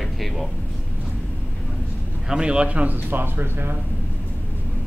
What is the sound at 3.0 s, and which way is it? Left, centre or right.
Speech, right.